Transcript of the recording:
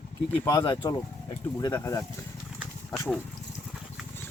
কি কি পাওয়া যায় চলো একটু ঘুরে দেখা যাক, আসো।